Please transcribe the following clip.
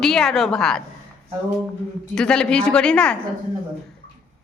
রুটি আর ও ভাত। আর ও রুটি। তুই তাহলে ফিস্ট করি না? পছন্দ করে।